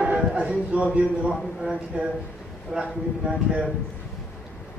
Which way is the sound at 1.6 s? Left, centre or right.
Centre.